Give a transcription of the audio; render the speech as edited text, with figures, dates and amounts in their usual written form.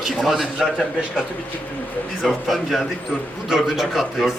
Ama siz zaten 5 katı bitirdiniz. Biz alttan geldik, bu dördüncü kattayız.